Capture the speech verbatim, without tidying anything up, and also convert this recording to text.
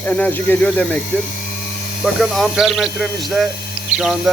Enerji geliyor demektir. Bakın ampermetremizde şu anda.